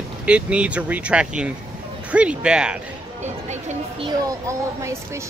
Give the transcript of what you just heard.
It needs a retracking pretty bad. I can feel all of my squishy.